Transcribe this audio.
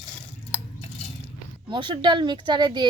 মসুর ডাল মিক্সচারে দিয়ে।